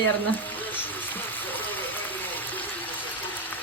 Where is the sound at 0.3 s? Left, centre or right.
Centre.